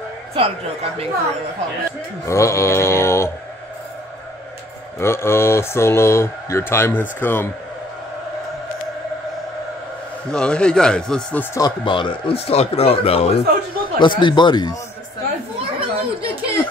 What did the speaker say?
It's not a joke. I'm being for real. Uh-oh. Uh-oh, Solo. Your time has come. No, hey guys, let's talk about it. Let's talk it out now. Let's be buddies.